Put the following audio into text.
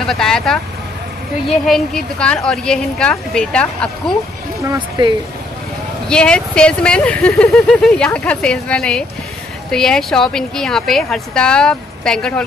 बताया था। तो ये है इनकी दुकान और ये है इनका बेटा अक्कू। नमस्ते। ये है सेल्समैन, यहाँ का सेल्समैन है ये। तो ये है शॉप इनकी यहाँ पे हर्षिता बैंक्वेट हॉल।